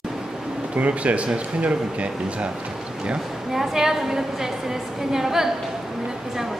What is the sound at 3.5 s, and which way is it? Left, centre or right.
A woman's voice, centre.